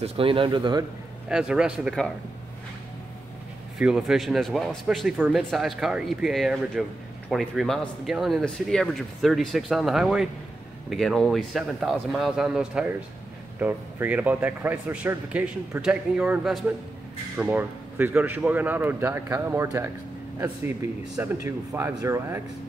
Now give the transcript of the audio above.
As clean under the hood as the rest of the car. Fuel efficient as well, especially for a mid-sized car. EPA average of 23 miles to the gallon in the city, average of 36 on the highway. And again, only 7,000 miles on those tires. Don't forget about that Chrysler certification, protecting your investment. For more, please go to SheboyganAuto.com or text SCB7250X.